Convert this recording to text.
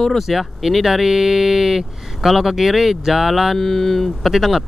Lurus ya. Ini dari kalau ke kiri Jalan Petitenget.